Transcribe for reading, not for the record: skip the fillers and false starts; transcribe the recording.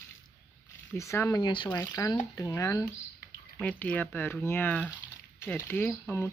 Bisa menyesuaikan dengan media barunya. Jadi